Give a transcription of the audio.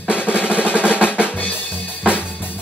(no speech)